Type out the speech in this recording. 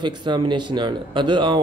Examination ആണ്. അത് ആ.